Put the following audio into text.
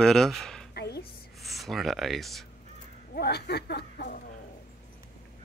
Bit of ice. Florida ice. Wow.